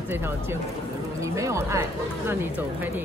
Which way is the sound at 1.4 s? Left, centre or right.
Centre.